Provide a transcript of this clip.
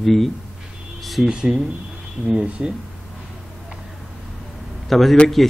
V, C, C, V aiccé. Tar bade ibá ki